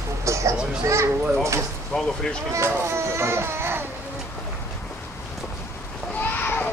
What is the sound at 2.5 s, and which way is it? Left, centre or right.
A child's voice, right.